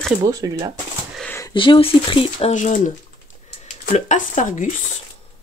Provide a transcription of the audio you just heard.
Très beau celui-là. J'ai aussi pris un jaune, le Asparagus.